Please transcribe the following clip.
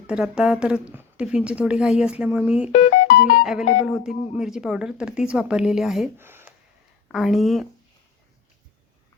तर आता तर टिफिनची थोडी घाई असल्यामुळे मी जी अवेलेबल होती मिरची पावडर तर तीच वापरलेली आहे. आणि.